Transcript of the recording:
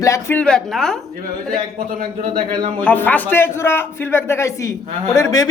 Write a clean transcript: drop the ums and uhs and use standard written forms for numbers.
Black feel back না? জি ভাই, ওই যে এক প্রথম এক জোড়া দেখাইলাম, ওই ফার্স্টে এক জোড়া ফিল ব্যাক দেখাইছি, হ্যাঁ। ওটার বেবি।